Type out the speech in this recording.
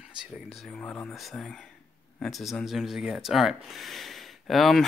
Let's see if I can zoom out on this thing. That's as unzoomed as it gets. All right.